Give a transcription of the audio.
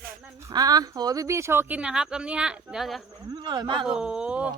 อ่ะโหพี่บี้โชว์กินนะครับตอนนี้ฮะ เดี๋ยวเดี๋ยว อร่อยมาก โอ้โห